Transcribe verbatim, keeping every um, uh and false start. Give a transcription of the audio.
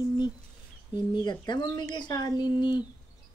निन्नी निन्नी करता मम्मी के साथ निन्नी।